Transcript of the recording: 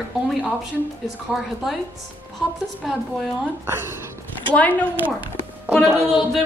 Your only option is car headlights. Pop this bad boy on. Blind no more. One of the little dim.